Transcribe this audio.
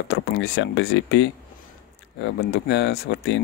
Adaptor pengisian PCB bentuknya seperti ini.